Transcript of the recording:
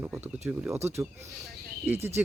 কত কিছুই বলি। অথচ এই যে যে।